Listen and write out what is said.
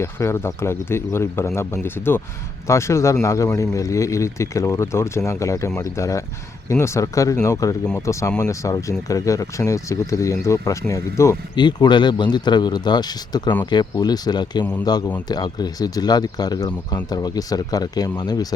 FIR ದಾಖಲಾಗಿದ್ದು, ಇವರಿಬ್ಬರನ್ನ ಬಂಧಿಸಿದ್ದು, ತಹಶೀಲ್ದಾರ್ ನಾಗವೇಣಿ ಮೇಲೆಯೇ ಈ ರೀತಿ ಕೆಲವರು ದೌರ್ಜನ್ಯ ಗಲಾಟೆ ಮಾಡಿದ್ದಾರೆ. ಇನ್ನು ಸರ್ಕಾರಿ ನೌಕರರಿಗೆ ಮತ್ತು ಸಾಮಾನ್ಯ ಸಾರ್ವಜನಿಕರಿಗೆ ರಕ್ಷಣೆ ಸಿಗುತ್ತದೆ ಎಂದು ಪ್ರಶ್ನೆಯಾಗಿದ್ದು, ಈ ಕೂಡಲೇ ಬಂಧಿತರ ವಿರುದ್ಧ ಶಿಸ್ತು ಕ್ರಮಕ್ಕೆ ಪೊಲೀಸ್ ಇಲಾಖೆ ಮುಂದಾಗುವಂತೆ ಆಗ್ರಹಿಸಿ ಜಿಲ್ಲಾಧಿಕಾರಿಗಳ ಮುಖಾಂತರವಾಗಿ ಸರ್ಕಾರಕ್ಕೆ ಮನವಿ.